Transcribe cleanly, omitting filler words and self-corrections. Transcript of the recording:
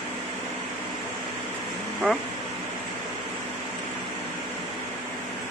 Huh?